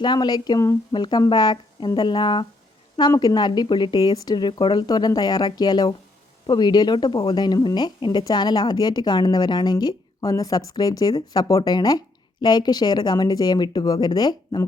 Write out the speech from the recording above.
അസ്സലാമു അലൈക്കും, welcome back. എന്തെല്ലാം, നമുക്കിന്ന് അടിപൊളി ടേസ്റ്റ് ഒരു കുടൽ തോരൻ തയ്യാറാക്കിയാലോ? അപ്പോൾ വീഡിയോയിലോട്ട് പോകുന്നതിന് മുന്നേ എന്റെ ചാനൽ ആദ്യമായിട്ട് കാണുന്നവരാണെങ്കിൽ ഒന്ന് സബ്സ്ക്രൈബ് ചെയ്ത് സപ്പോർട്ട് ചെയ്യണേ. Like, share, comment ചെയ്യാൻ വിട്ടുപോകരുതേ. നമുക്ക്